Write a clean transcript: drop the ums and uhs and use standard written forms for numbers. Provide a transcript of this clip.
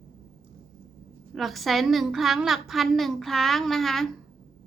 หลักแสนหนึ่งครั้ง หลักพันหนึ่งครั้งนะคะ